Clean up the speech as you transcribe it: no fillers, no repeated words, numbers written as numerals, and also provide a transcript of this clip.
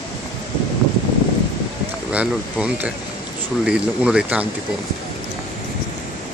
Che bello il ponte sull'Ill, uno dei tanti ponti.